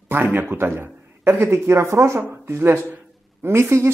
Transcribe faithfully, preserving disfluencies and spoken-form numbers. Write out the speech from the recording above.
Πάει μια κουταλιά. Έρχεται η κυρία Φρόσο, της λες, μη φύγεις.